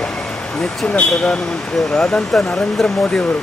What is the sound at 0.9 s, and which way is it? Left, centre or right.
Speech, centre.